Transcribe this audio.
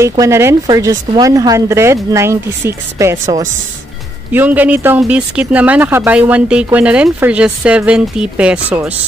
Take one na rin for just 196 pesos. Yung ganitong biscuit naman, naka-buy one take one na rin for just 70 pesos.